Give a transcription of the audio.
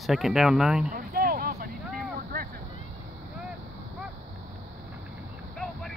Second down 9. Let's go. I need to be more aggressive.